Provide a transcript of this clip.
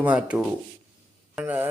മാറ്റുള്ളൂ.